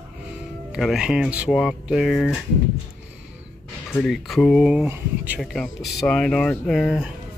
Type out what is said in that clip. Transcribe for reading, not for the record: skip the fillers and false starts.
Got a hand swap there. Pretty cool. Check out the side art there.